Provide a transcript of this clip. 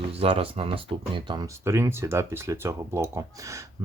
Зараз на наступній там сторінці, да, після цього блоку.